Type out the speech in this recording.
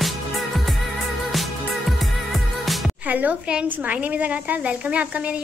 Hello friends, my name is Agatha. Welcome है आपका मेरे।